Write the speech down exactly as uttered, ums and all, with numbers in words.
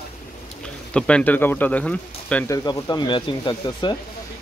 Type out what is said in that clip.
তো প্যান্টের কাপড়টা দেখেন, প্যান্টের কাপড়টা ম্যাচিং থাকতেছে।